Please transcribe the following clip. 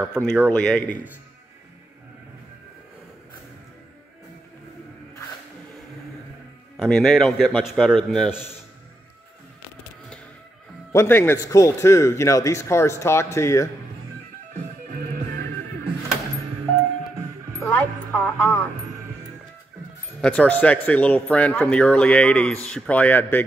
From the early 80s. I mean, they don't get much better than this. One thing that's cool too, you know, these cars talk to you. Lights are on. That's our sexy little friend from the early 80s. She probably had big